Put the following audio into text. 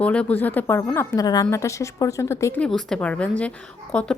বলে বোঝাতে পারবো না, আপনারা রান্নাটা শেষ পর্যন্ত দেখলেই বুঝতে পারবেন যে কত।